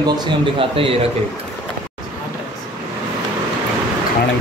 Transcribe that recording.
Unboxing हम दिखाते हैं। ये रहा केक खाने।